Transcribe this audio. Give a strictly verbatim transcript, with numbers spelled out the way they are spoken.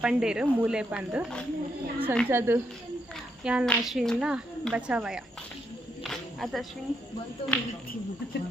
ಪಂಡೇರು ಮೂಲೆ ಪಂದು. ಸೊ ಅಂಚಾದ್ ಯಾನ್ಲ ಅಶ್ವಿನಿಲ ಬಚಾವಯ ಅತ ಅಶ್ವಿನಿ.